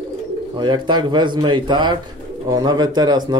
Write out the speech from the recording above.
O, jak tak wezmę i tak. O, nawet teraz na